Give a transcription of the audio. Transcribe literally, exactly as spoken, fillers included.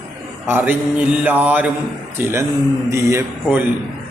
അറിഞ്ഞില്ലാരും ചിലന്തിയെപ്പോൽ.